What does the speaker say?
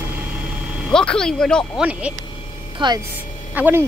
Luckily we're not on it, because I wouldn't.